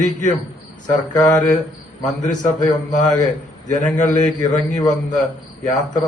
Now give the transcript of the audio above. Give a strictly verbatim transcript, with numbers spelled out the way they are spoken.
ശരിക്കും സർക്കാർ മന്ത്രിസഭയൊന്നാകെ ജനങ്ങളിലേക്ക് ഇറങ്ങി വന്ന് യാത്ര.